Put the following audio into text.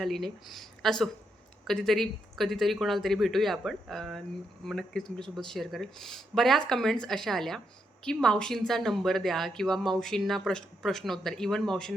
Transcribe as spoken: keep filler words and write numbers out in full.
झाली नाही. असो, कधीतरी कधीतरी कोणाला तरी भेटूया आपण, अं, मग नक्कीच तुमच्यासोबत शेअर करेल. बऱ्याच कमेंट्स अशा आल्या की मावशींचा नंबर द्या किंवा मावशींना प्रश्न प्रश्नोत्तर, इवन मावशींना.